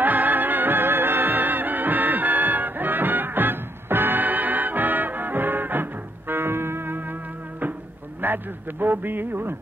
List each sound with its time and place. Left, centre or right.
0.0 s music: right
8.2 s a man's voice: right